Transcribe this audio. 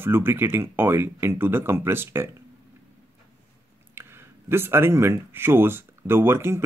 Lubricating oil into the compressed air. This arrangement shows the working